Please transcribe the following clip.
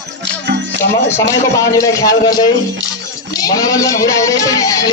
समयको पाबन्दीलाई ख्याल गर्दै मनोरञ्जन हुँदाहुँदै पनि।